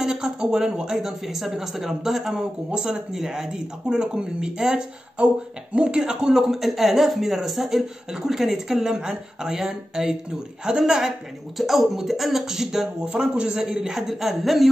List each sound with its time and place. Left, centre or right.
0.0 s speech: centre
2.3 s speech: centre
6.5 s speech: centre